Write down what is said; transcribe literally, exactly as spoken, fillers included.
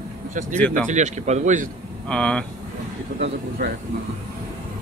Где Сейчас не видно, там? Тележки подвозят. А. И туда загружают.